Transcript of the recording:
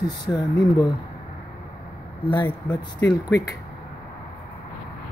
Is nimble, light, but still quick.